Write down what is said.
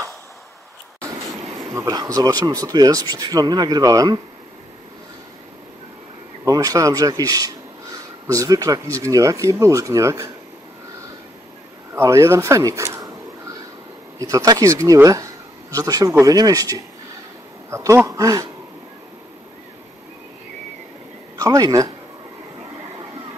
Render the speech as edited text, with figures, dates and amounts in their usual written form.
Dobra, zobaczymy, co tu jest. Przed chwilą nie nagrywałem, bo myślałem, że jakiś zwyklak i zgniłek, i był zgniłek, ale jeden fenik. I to taki zgniły, że to się w głowie nie mieści. A tu kolejny.